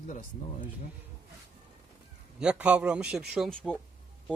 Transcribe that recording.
Aslında ama önceden. Ya kavramış ya bir şey olmuş bu.